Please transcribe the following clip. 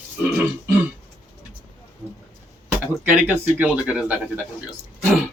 এখন ক্যারিক্যাল সিল্কের মধ্যে একটা ড্রেস দেখাচ্ছি, দেখেন ভিউয়ার্স।